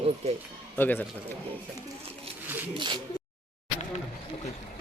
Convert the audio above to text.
Okay. Okay sir.